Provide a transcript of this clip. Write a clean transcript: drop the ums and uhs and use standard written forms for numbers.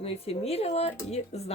Міряла і знаю.